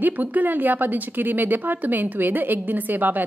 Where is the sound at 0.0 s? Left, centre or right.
Right.